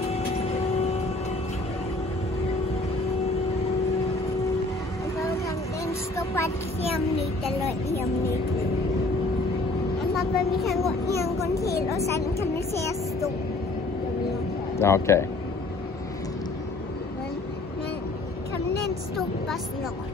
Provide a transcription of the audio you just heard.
Men pappa, kan den stoppa 3 minuter eller 1 minut? Men pappa, vi kan gå en gång till och sen kan vi säga stopp. Ja, okej. Men kan den stoppa snart?